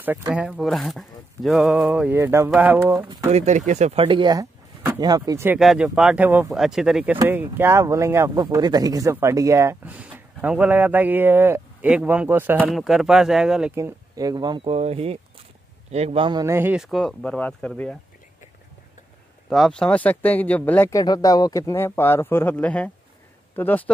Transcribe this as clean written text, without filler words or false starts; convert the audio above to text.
सकते हैं पूरा जो ये डब्बा है वो पूरी तरीके से फट गया है। यहाँ पीछे का जो पार्ट है वो अच्छी तरीके से, क्या बोलेंगे आपको, पूरी तरीके से फट गया है। हमको लगा था कि ये एक बम को सहन कर पा जाएगा, लेकिन एक बम ने ही इसको बर्बाद कर दिया। तो आप समझ सकते हैं कि जो ब्लैक कैट होता है वो कितने पावरफुल होते हैं। तो दोस्तों।